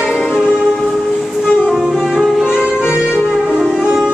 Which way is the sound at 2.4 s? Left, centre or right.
Right.